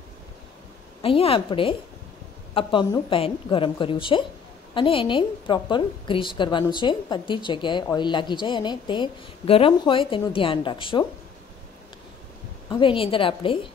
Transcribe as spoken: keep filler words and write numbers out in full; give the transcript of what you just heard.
અહીંયા આપણે અપ્પમનું પેન ગરમ કર્યું છે અને એને પ્રોપર ગ્રીસ કરવાનું છે. બધી જ જગ્યાએ ઓઇલ લાગી જાય અને તે ગરમ હોય તેનું ધ્યાન રાખશો. હવે એની અંદર આપણે